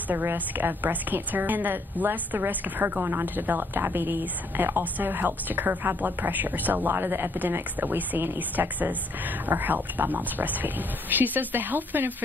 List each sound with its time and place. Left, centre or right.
0.1 s a woman's voice: right
6.9 s a woman's voice: right